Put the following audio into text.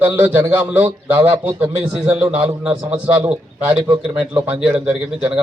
గతంలో జనగాంలో దాదాపు 9 సీజన్లు 4.5 సంవత్సరాలు ప్యాడీ ప్రొక్యూర్మెంట్ లో పనిచేయడం జరిగింది. జనగాం.